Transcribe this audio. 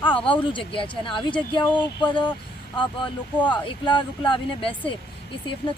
આ અવાવરું જગ્યા છે અને આવી જગ્યાઓ ઉપર લોકો એકલા દુકલા આવીને બેસે એ સેફ નથી.